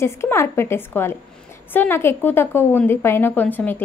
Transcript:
ఇంచెస్కి మార్క్ పెట్టేసుకోవాలి. సో నాకు ఎక్కువ తక్కువ ఉంది పైన కొంచెం ఈ.